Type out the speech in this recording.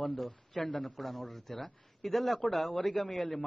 ಒಂದು ಚೆಂಡನ್ನು ಕೂಡ ನೋಡಿರ್ತೀರ. ಇದೆಲ್ಲ ಕೂಡ ಒರಿಗಮಿಯಲ್ಲಿ.